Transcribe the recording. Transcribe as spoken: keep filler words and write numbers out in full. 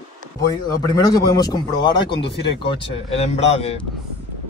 Lo primero que podemos comprobar al conducir el coche, el embrague.